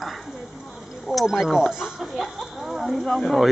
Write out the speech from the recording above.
Oh my God. Oh.